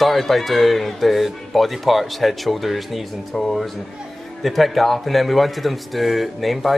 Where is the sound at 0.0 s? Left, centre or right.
Centre.